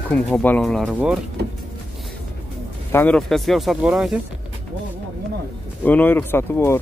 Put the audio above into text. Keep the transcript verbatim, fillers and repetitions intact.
Kumho balonlari bor. Tonirovkasiga ruxsat bormi aka? Bor, bor, o'n oy. o'n oy ruxsati bor.